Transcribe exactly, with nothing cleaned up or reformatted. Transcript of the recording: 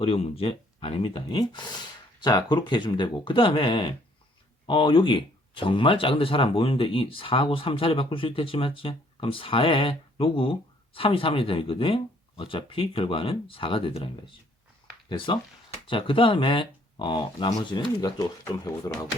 어려운 문제 아닙니다. 자, 그렇게 해주면 되고, 그 다음에 어 여기 정말 작은데 잘 안 보이는데 이 사하고 삼 자리 바꿀 수 있댔지, 맞지? 그럼 사에 로그 삼이 삼이 되거든. 어차피 결과는 사가 되더라 이 말이지. 됐어? 자, 그 다음에 어, 나머지는 우리가 또 좀 해보도록 하고.